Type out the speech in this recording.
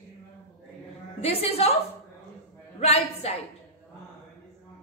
This is of right side.